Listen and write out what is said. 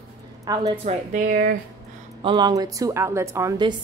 Outlets right there, along with two outlets on this